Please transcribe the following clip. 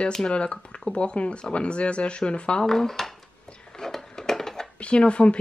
Der ist mir leider kaputt gebrochen, ist aber eine sehr, sehr schöne Farbe. Hier noch vom